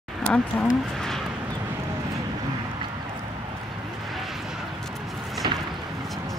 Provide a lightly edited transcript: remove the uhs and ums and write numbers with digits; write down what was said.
Ha, tamam.